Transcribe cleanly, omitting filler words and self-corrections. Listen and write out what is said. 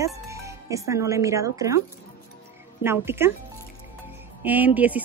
Esta no la he mirado, creo. Náutica. En 16.